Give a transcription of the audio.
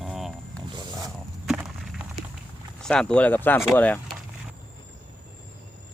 อ๋อตัวลาว สามตัวแล้วครับสามตัวแล้ว